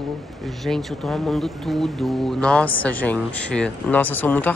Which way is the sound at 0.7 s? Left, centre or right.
Centre.